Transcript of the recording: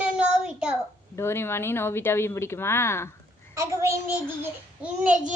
நோபிட்டாவும். டோரிமானையும் நோபிட்டாவையும் பிடிக்குமா? அதுக்கப்புறம் இந்த.